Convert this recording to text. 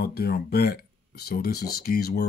Out there, I'm back. So this is Skeez World.